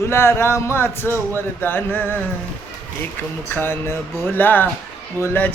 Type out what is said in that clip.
तुला रामाचं वरदान, एकमुखान बोला बोला.